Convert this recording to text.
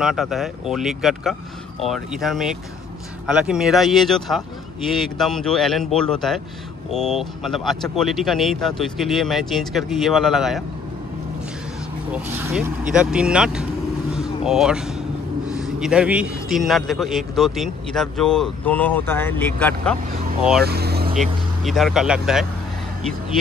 नट आता है वो लेग गार्ड का, और इधर में एक, हालांकि मेरा ये जो था ये एकदम जो एलन बोल्ट होता है वो मतलब अच्छा क्वालिटी का नहीं था, तो इसके लिए मैं चेंज करके ये वाला लगाया। तो ये इधर 3 नट और इधर भी 3 नट, देखो 1 2 3, इधर जो दोनों होता है लेग गार्ड का और एक इधर का लगता है। ये।